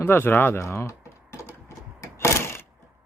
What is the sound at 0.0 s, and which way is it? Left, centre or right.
Typing, left.